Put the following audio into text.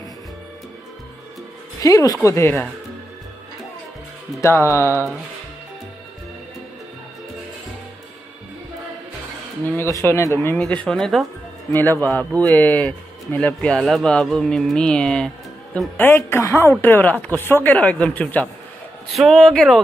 फिर उसको दे रहा है। दा मिम्मी को सोने दो, मिम्मी को सोने दो। मेरा बाबू है, मेरा प्याला बाबू मिम्मी है। तुम ए कहाँ उठ रहे हो रात को? सो के रहो एकदम चुपचाप, सो के रहो।